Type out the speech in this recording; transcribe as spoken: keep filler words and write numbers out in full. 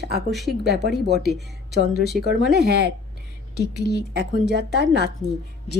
আকস্মিক ব্যাপারই বটে। চন্দ্রশেখর মানে হ্যাঁ, টিকলি এখন যা তার নাতনি।